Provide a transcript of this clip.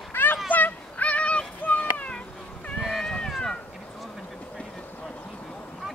Yeah, Joshua, if it's over.